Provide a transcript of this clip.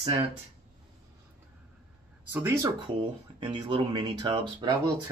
Scent. So these are cool in these little mini tubs, but I will tell